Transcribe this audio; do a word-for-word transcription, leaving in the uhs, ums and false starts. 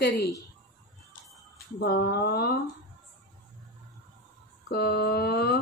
કરી. બ ક.